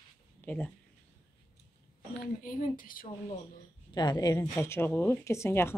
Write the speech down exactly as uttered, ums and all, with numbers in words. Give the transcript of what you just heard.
Belə. Müəllim, evin tək oğlu olur. Bəli, evin tək oğlu olub. Keçən yaxın.